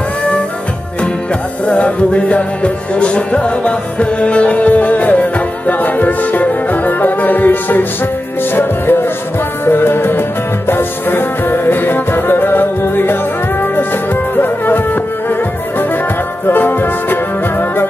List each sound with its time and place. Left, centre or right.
1.7 s music: left
16.4 s music: left